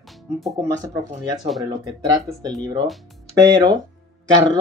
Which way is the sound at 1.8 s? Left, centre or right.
Centre.